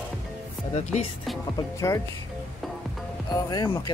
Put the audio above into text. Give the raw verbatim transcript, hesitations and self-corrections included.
But at least, makapag-charge. Okay, umakyat.